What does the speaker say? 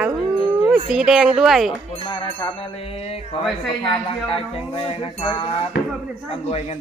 อุ้ยสีแดงด้วย ขอบคุณมากนะครับแม่เล็กขอให้สุขภาพร่างกายแข็งแรงนะครับ ร่ำรวยเงิน